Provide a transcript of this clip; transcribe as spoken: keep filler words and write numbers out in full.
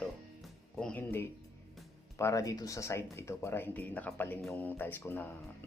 Kung hindi, para dito sa side ito, para hindi nakapaling yung tiles ko na.